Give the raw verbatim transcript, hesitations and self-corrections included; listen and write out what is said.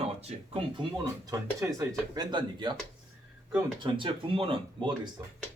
나왔지. 그럼 분모는 전체에서 이제 뺀다는 얘기야. 그럼 전체 분모는 뭐가 되겠어?